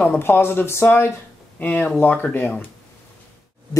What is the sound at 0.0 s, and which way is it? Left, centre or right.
Speech, left.